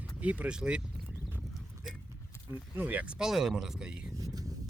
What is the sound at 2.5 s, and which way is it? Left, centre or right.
Speech, right.